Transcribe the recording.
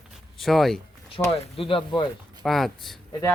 6। 6, 2 দাঁত বয়স। 5। এটা।